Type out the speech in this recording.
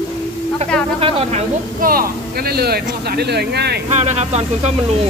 ล็อกดาวน์ ลูกค้าถอดถังปุ๊บก็นั่นได้เลยทำความสะอาดได้เลยง่ายภาพนะครับ ตอนคุณซ่อมบำรุง